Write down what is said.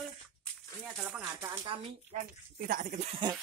Ini adalah penghargaan kami yang tidak dikenal.